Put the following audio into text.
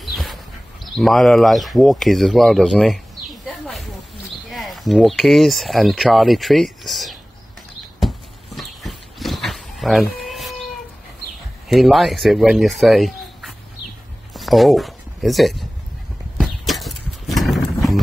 Milo likes walkies as well, doesn't he? He does like walkies, yes. Walkies and Charlie treats. And he likes it when you say, oh, is it?